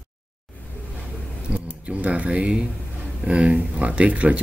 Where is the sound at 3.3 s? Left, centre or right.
Right.